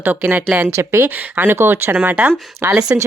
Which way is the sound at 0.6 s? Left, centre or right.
Right.